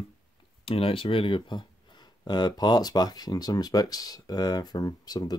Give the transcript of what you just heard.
You know, it's a really good parts back in some respects from some of the